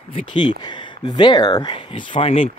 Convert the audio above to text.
The key there is finding